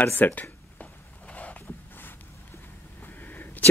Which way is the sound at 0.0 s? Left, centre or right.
Left.